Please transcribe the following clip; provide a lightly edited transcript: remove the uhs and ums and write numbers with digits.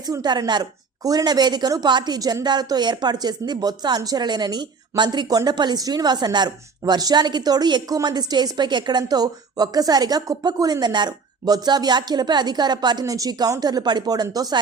ఉంటారన్నారు. కూలిన వేదికను పార్టీ జెండాలతో ఏర్పాటు చేసింది బొత్స అనుచరులేనని మంత్రి కొండపల్లి శ్రీనివాస్ అన్నారు. వర్షానికి తోడు ఎక్కువ మంది స్టేజ్ పైకి ఎక్కడంతో ఒక్కసారిగా కుప్పకూలిందన్నారు. బొత్స వ్యాఖ్యలపై అధికార పార్టీ నుంచి కౌంటర్లు పడిపోవడంతో.